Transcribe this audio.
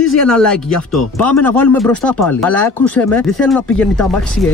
Αξίζει ένα like γι' αυτό. Πάμε να βάλουμε μπροστά πάλι. Αλλά άκουσε με, δεν θέλω να πηγαίνει τ' αμάξι.